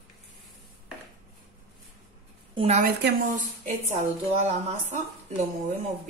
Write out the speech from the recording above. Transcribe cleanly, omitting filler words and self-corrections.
Una vez que hemos echado toda la masa, lo movemos.